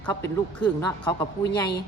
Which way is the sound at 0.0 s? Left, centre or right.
Centre.